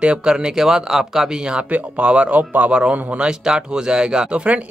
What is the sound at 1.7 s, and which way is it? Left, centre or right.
Speech, right.